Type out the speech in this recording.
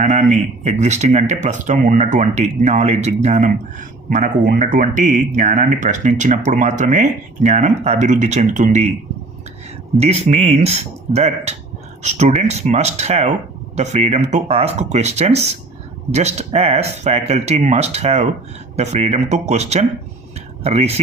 జ్ఞానాన్ని, ఎగ్జిస్టింగ్ అంటే ప్రస్తుతం ఉన్నటువంటి, నాలెడ్జ్ జ్ఞానం, మనకు ఉన్నటువంటి జ్ఞానాన్ని ప్రశ్నించినప్పుడు మాత్రమే జ్ఞానం అభివృద్ధి చెందుతుంది. This means that students must have the freedom to ask questions, just as faculty must have the freedom to question.